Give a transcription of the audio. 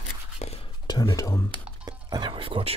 Turn it on, and then we've got.